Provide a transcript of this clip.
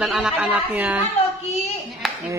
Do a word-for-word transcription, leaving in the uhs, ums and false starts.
Dan anak-anaknya.